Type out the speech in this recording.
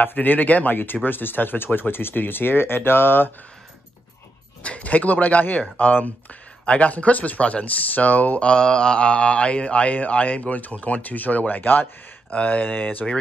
Afternoon again, my YouTubers. This is Test for 2022 Studios here, and take a look what I got here. I got some Christmas presents, so I am going to show you what I got. So here we